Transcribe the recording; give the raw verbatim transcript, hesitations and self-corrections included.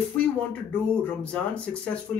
If we want to do Ramzan successfully,